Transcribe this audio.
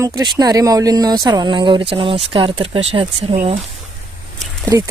कृष्ण हरी माऊलींनो, सर्वांना गौरीचा नमस्कार. तर कशा आहात सर्व? तर इथं.